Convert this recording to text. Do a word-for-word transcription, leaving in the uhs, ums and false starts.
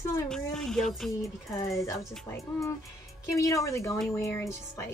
Feeling really guilty because I was just like, mm, Kimmy, you don't really go anywhere, and it's just like,